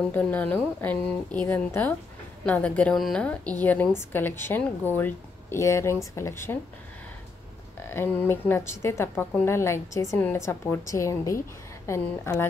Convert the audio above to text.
అనుకుంటున్నాను. అండ్ ఇదంతా నా దగ్గర ఉన్న ear rings collection, gold ear rings collection. And మీకు నచ్చితే తప్పకుండా లైక్ చేసి నన్ను సపోర్ట్ చేయండి. అండ్ అలాగే.